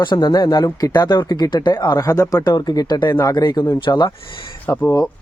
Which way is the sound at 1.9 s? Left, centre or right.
Left.